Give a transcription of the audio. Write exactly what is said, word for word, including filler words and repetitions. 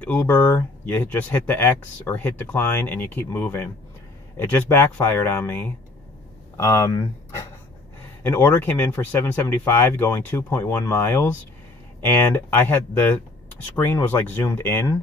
Uber, you just hit the X or hit decline and you keep moving. It just backfired on me. Um, an order came in for seven seventy-five going two point one miles, and I had the screen was like zoomed in.